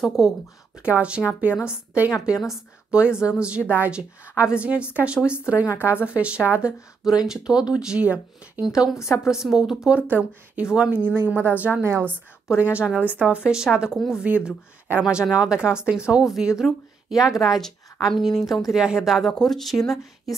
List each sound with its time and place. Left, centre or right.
0.0 s a woman's voice: centre
0.7 s speech: centre
1.5 s a woman's voice: left
2.4 s a woman's voice: centre
8.6 s a woman's voice: centre
8.9 s a woman's voice: left
9.3 s a woman's voice: centre
10.0 s a woman's voice: right; by 17.6 s centre
17.6 s a sound: centre
18.1 s a woman's voice: centre